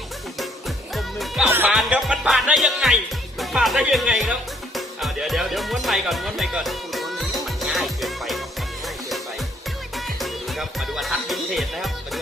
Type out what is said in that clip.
ก้าวผ่านครับมันผ่านได้ยังไงมันผ่านได้ยังไงครับเอาเดี๋ยวเดี๋ยวเดี๋ยวม้วนใหม่ก่อนม้วนใหม่ก่อน มันง่ายเกินไปครับมันง่ายเกินไป ดูครับมาดูอาทัศน์วินเทจนะครับมาดู